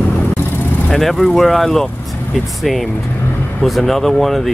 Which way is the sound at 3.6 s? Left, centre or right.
Centre.